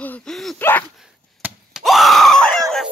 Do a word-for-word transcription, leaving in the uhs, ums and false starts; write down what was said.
Oh!